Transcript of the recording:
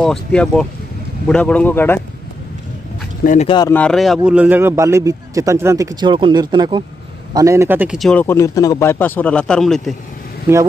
Ostia Budha Bodongo gada ne neka ar nare abu lel bali chetan chetan te kichi hor ko nirtana ko ane neka te kichi hor ko nirtana ko bypass ora latar mulite ni abu।